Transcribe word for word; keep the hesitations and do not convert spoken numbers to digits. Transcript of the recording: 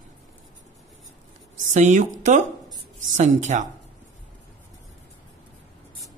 संयुक्त संख्या.